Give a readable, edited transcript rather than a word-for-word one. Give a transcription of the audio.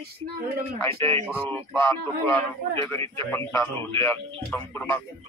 అయితే ఇప్పుడు ఉద్యోగరీత్యా కొన్నిసార్లు వదిలేయాల్సి వస్తుంది. ఇప్పుడు మాకు.